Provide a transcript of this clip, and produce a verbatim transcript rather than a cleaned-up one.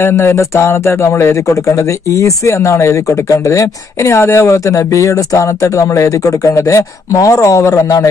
എന്നതിന്റെ സ്ഥാനത്തായിട്ട് നമ്മൾ എഴുതി കൊടുക്കേണ്ടത് ഈസ് എന്നാണ് എഴുതി കൊടുക്കേണ്ടത്. ഇനി അതേപോലെ തന്നെ ബിയുടെ സ്ഥാനത്തായിട്ട് നമ്മൾ എഴുതി കൊടുക്കേണ്ടത് മോർ ഓവർ എന്നാണ്.